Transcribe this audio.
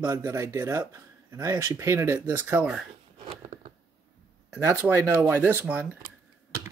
Bug that I did up, and I actually painted it this color. And that's why I know why this one